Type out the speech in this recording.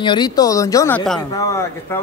Señorito, don Jonathan. Que estaba.